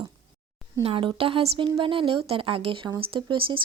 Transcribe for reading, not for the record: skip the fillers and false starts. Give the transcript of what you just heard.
নাড়ুটা husband বানালেও তার আগে সমস্ত প্রসেস।